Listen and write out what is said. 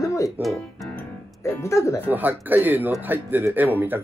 でもいい。うん。え、見たくない？そのハッカ油の入ってる絵も見たく